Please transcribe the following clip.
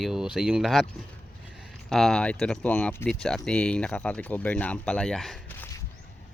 Sa inyong lahat. Ito na po ang update sa ating nakaka-recover na ampalaya.